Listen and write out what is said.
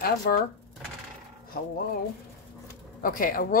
Ever. Hello. Okay, a